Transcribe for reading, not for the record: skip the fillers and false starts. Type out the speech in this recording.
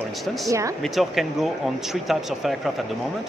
For instance, Meteor can go on three types of aircraft at the moment.